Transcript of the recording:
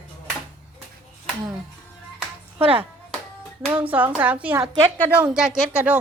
พุ่นน่ะ หนึ่ง สอง สาม สี่ ห้า เจ็ดกระด้งจ้า เจ็ดกระด้ง